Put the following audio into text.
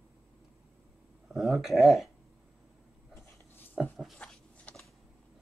Okay.